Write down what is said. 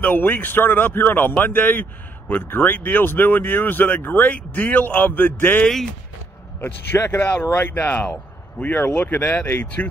The week started up here on a Monday with great deals, new and used, and a great deal of the day. Let's check it out right now. We are looking at a